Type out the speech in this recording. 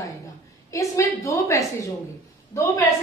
आएगा। इसमें दो पैसेज होंगे, दो पैसेज।